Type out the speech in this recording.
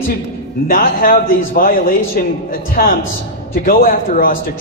To not have these violation attempts to go after us to.